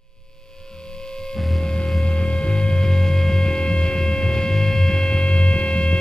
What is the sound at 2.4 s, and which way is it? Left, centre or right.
Hum, left.